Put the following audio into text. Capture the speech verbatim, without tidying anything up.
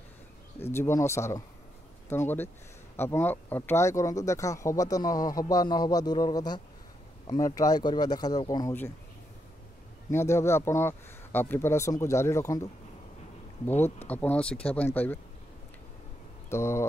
ଜୀବନ ସାର। ତେଣୁକରି ଆପଣ ଟ୍ରାଏ କରନ୍ତୁ, ଦେଖା ହେବା ତ ନ ହେବା ନ ହେବା ଦୂରର କଥା, ଆମେ ଟ୍ରାଏ କରିବା, ଦେଖାଯାଉ କ'ଣ ହେଉଛି। ନିହାତି ଭାବେ ଆପଣ ପ୍ରିପାରେସନ୍କୁ ଜାରି ରଖନ୍ତୁ, ବହୁତ ଆପଣ ଶିଖିବା ପାଇଁ ପାଇବେ। ତ।